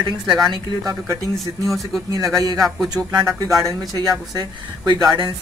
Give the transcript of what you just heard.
Cuttings लगाने के लिए, तो आप कटिंग्स जितनी हो सके उतनी लगाइएगा। आपको जो प्लांट आपके गार्डन में चाहिए आप उसे कोई गार्डन।